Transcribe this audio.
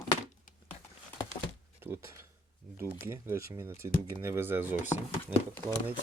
Тут дуги. До речі, мені на ці дуги не везе зовсім, не поталанить.